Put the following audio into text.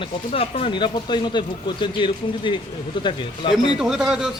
কতটা আপনারা নিরাপত্তাহীনতায় ভোগ করছেন যে এরকম যদি হতে থাকে তাহলে? এমনি তো হতে থাকা।